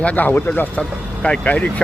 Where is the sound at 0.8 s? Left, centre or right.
Centre.